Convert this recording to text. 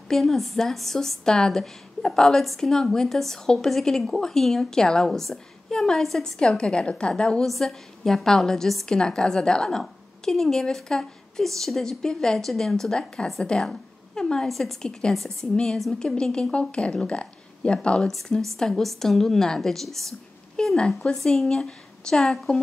Apenas assustada. E a Paula diz que não aguenta as roupas e aquele gorrinho que ela usa. E a Márcia diz que é o que a garotada usa. E a Paula diz que na casa dela não, que ninguém vai ficar vestida de pivete dentro da casa dela. E a Márcia diz que criança é assim mesmo, que brinca em qualquer lugar. E a Paula diz que não está gostando nada disso. E na cozinha, Giacomo